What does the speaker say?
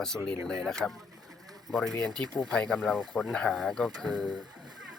สุรินทร์เลยนะครับ บริเวณที่กู้ภัยกำลังค้นหาก็คือ